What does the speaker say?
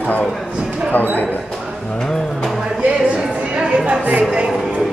Cow leather. Ah.